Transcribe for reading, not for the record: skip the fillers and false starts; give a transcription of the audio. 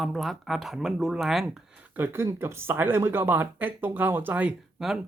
ามรักอาถรรพ์มันรุนแรง เกิดขึ้นกับสายลายมือกาบาดเอ็กตรงกลางหัวใจงั้น